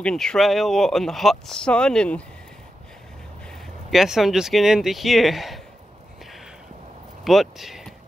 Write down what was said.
Trail in the hot sun, and guess I'm just gonna end it here. But